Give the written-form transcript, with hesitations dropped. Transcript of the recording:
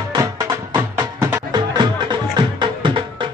(no speech)